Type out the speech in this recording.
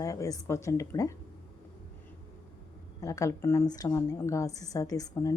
వేసుకోవచ్చండి. ఇప్పుడే అలా కలుపుకున్న మిశ్రమాన్ని గాజు సీసా తీసుకుని.